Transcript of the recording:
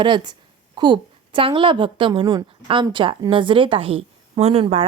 खरंच खूप चांगला भक्त म्हणून आमच्या नजरेत आहे. म्हणून बाळा.